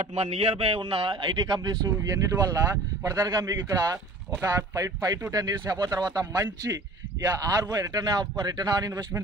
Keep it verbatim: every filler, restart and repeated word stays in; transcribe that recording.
మన near by ఉన్న IT companies ఇవన్నిటి వల్ల ఫర్దర్గా మీకు ఇక్కడ ఒక five five to ten years above తర్వాత మంచి R O return return on investment.